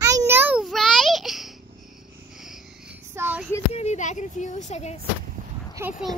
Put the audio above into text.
I know, right? So he's gonna be back in a few seconds. I think.